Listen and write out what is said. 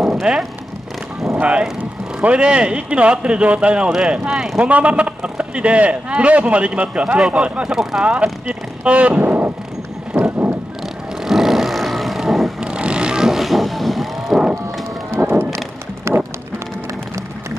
ね。はい。これで息の合ってる状態なので、はい、このまま2人でスロープまで行きますか。スロープまで。はい、そうしましょうか。